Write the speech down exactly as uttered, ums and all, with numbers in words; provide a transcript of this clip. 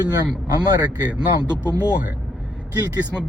Америки нам допомоги кількість.